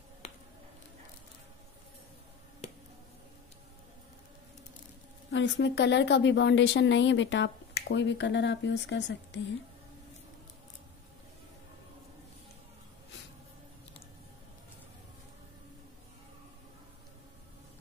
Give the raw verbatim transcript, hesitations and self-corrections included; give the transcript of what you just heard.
और इसमें कलर का भी बाउंडेशन नहीं है बेटा, आप कोई भी कलर आप यूज़ कर सकते हैं।